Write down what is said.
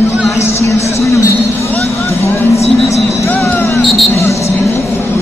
Last year's tournament, the volunteer table behind the head table.